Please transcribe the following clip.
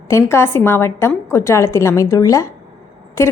தென்காசி மாவட்டம் குற்றாலத்தில் அமைந்துள்ள.